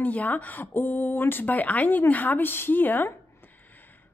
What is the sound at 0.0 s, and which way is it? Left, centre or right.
Speech, left.